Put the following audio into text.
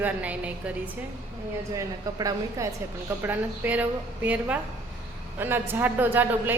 વાર નાઈ નાઈ કરી છે. અહીંયા જો એના કપડાં મૂક્યા છે, પણ કપડાં નથી પહેરવા. અને જાડો જાડો.